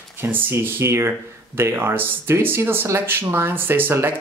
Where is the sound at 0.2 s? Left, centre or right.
Right.